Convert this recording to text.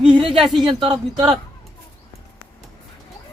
વિહરે જાય છે ઈયન તરત ની તરત.